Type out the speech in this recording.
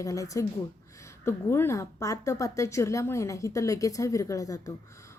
घालायचं आहे गूळ. तर गूळ ना पातळ पातळ चिरल्यामुळे ना ही तर लगेच हा विरघळला जातो.